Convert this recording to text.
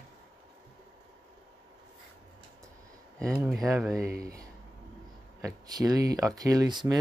And we have a Akili Smith.